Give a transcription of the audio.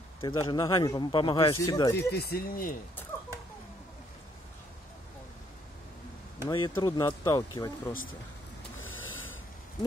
Ты даже ногами помогаешь кидать. Ты сильнее. Но ей трудно отталкивать просто.